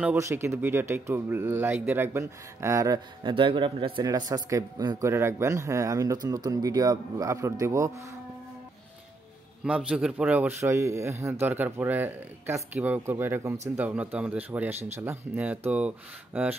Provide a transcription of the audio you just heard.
অবশ্যই কিন্তু ভিডিওটা একটু লাইক দিয়ে রাখবেন, আর দয়া করে আপনারা চ্যানেলটা সাবস্ক্রাইব করে রাখবেন। আমি নতুন নতুন ভিডিও আপলোড দেব। মাপজোকের পরে অবশ্যই দরকার পরে কাজ কীভাবে করবো এরকম চিন্তা ভাবনা তো আমাদের সবারই আসে ইনশাল্লাহ। তো।